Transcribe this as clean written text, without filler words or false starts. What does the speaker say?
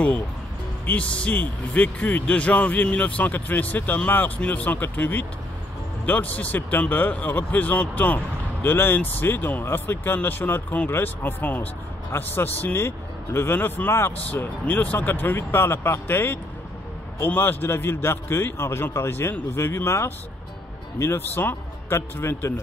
Ici, vécu de janvier 1987 à mars 1988, Dulcie September, représentant de l'ANC, dont African National Congress en France, assassiné le 29 mars 1988 par l'apartheid, hommage de la ville d'Arcueil en région parisienne, le 28 mars 1989.